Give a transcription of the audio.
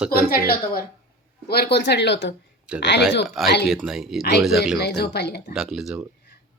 कोण चढलं होतं वर? वर कोण चढलं होतं? आली झोप, आली. ऐकू येत नाही, डोळे झाकले ऐकू येत नाही, फक्त. झोप आली आता. टाकले जवळ.